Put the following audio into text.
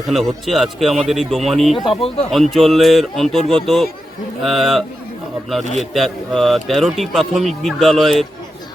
এখানে হচ্ছে। আজকে আমাদের এই দোমোহানি অঞ্চলের অন্তর্গত আপনার 13টি প্রাথমিক বিদ্যালয়ের